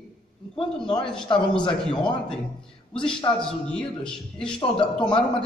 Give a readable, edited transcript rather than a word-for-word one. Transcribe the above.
Enquanto nós estávamos aqui ontem, os Estados Unidos, eles tomaram uma